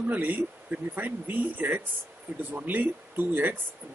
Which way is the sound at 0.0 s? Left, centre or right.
Right.